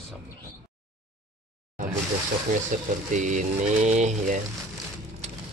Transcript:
Abu gosoknya seperti ini ya.